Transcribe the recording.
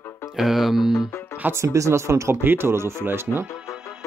Hat so ein bisschen was von einer Trompete oder so vielleicht, ne?